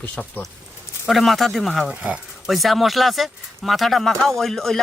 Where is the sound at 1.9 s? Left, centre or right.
Centre.